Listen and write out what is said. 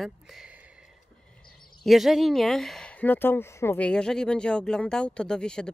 Jeżeli nie, no to mówię, jeżeli będzie oglądał, to dowie się.